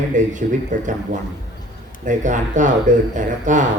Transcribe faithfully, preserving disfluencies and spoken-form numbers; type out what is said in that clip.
ในชีวิตประจำวัน ในการก้าวเดินแต่ละก้าว